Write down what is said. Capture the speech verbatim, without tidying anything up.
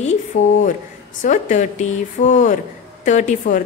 Four. So thirty four. Thirty four.